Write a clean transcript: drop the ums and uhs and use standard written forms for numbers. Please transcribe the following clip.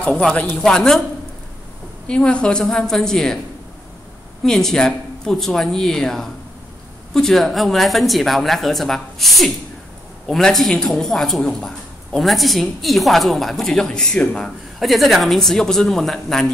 同化跟异化呢？因为合成和分解念起来不专业啊，不觉得？哎，我们来分解吧，我们来合成吧，炫！我们来进行同化作用吧，我们来进行异化作用吧，你不觉得就很炫吗？而且这两个名词又不是那么难。